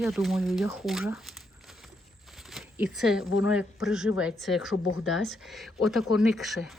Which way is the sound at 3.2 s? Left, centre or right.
Left.